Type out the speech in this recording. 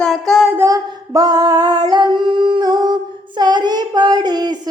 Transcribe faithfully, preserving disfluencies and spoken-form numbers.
ಬಾಳನ್ನು ಸರಿಪಡಿಸು.